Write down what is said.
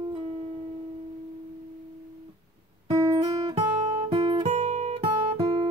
(no speech)